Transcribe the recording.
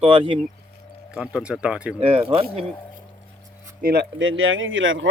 ตอทิ่ม ถอนต้นสะตอถิ่ม เออ ถอนถิ่ม นี่แหละ แดงๆ นี่แหละ ถอ